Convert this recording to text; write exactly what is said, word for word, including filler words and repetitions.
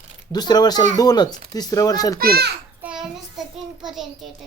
दुसऱ्या वर्षाला दोनच, तिसऱ्या वर्षाला तीन. त्याला नुसतं तीन पर्यंत येतं.